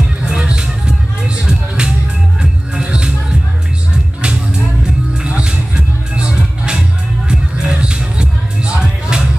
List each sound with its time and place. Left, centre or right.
0.2 s music: centre
5.2 s music: centre